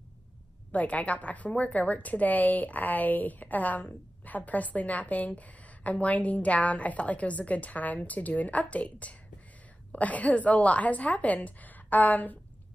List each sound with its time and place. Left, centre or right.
0.7 s a woman's voice: left